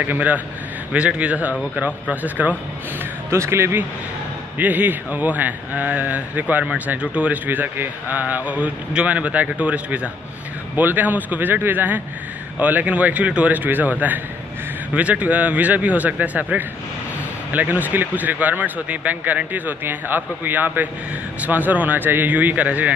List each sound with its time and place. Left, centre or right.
0.0 s a man's voice: right
3.3 s speech: right
4.6 s a man's voice: right